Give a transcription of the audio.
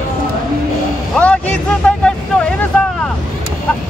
ワーギー2大会出場 N さん。